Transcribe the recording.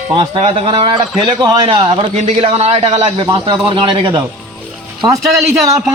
5 টাকা তো ওখানে একটা ফেলেকও হয় না, এখন কিনতে গেলে এখন 2.5 টাকা লাগবে। 5 টাকা তোমার গাড়ি রেখে দাও। 5 টাকা লিখে না।